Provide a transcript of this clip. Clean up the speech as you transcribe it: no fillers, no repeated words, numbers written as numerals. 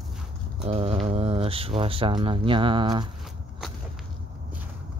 Suasananya.